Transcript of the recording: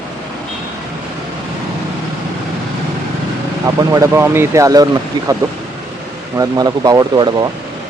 आपण वडापाव आम्ही इथे आल्यावर नक्की खातो. मुळात मला खूप आवडतो वडापाव.